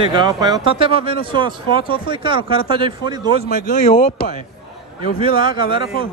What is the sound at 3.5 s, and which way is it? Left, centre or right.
Speech, centre.